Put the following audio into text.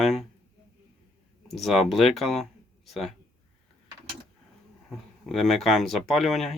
Забликало. Все. Вимикаємо запалювання.